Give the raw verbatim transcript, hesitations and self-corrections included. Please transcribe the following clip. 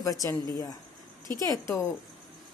वचन लिया। ठीक है, तो।